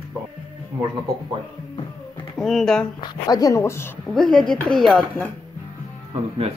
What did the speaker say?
Можно покупать. Да, один уж. Выглядит приятно. А тут мясо.